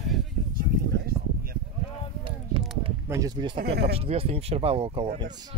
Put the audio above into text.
Będzie 25, przy 20 mi przerwało około, więc.